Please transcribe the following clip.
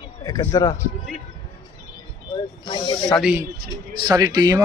اک ایدھر آ۔ ساڈی ساری ٹیم۔